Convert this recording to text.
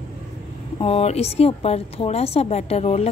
और इसके ऊपर थोड़ा सा बैटर और।